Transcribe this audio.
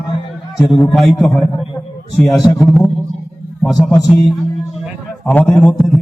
যেন রূপায়িত হয় সেই আশা করব। পাশাপাশি আমাদের মধ্যে।